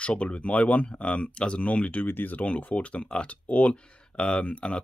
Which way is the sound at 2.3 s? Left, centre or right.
Left.